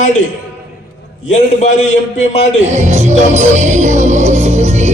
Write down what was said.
ಮಾಡಿ, ಎರಡು ಬಾರಿ MP ಮಾಡಿ.